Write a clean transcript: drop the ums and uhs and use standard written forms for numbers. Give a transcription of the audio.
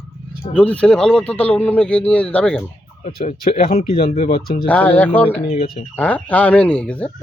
যদি ছেলে ভালোবাসতো তাহলে অন্য মেয়েকে নিয়ে যাবে কেন? আচ্ছা, এখন কি জানতে পারছেন যে ছেলে অন্য হ্যাঁ, মেয়েকে নিয়ে গেছে? হ্যাঁ, মেয়ে নিয়ে গেছে।